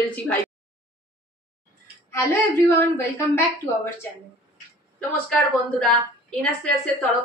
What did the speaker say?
বলছি ভাই। Hello everyone, welcome back to our channel. নমস্কার বন্ধুরা, ইনাসপিয়ার্সের তরফ।